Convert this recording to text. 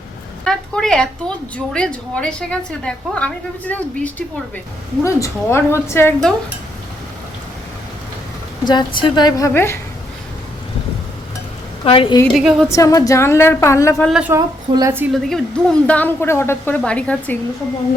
হঠাৎ করে এত জোরে ঝড় এসে গেছে, দেখো আমি ভেবেছি যে বৃষ্টি পড়বে, পুরো ঝড় হচ্ছে একদম, যাচ্ছে তাই ভাবে। আর এইদিকে হচ্ছে আমার জানলার পাল্লা ফাল্লা সব খোলা ছিল, দেখি দুমদাম করে হঠাৎ করে বাড়ি খাচ্ছে, এগুলো সব বন্ধ।